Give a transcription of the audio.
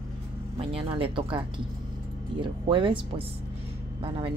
Mañana le toca aquí. Y el jueves pues van a venir.